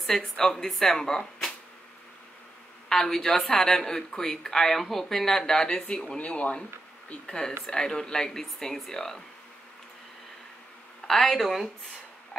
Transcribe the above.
6th of December, and we just had an earthquake. I am hoping that that is the only one, because I don't like these things, y'all. I don't.